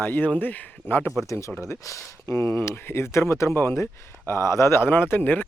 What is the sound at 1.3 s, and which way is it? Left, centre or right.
Speech, left.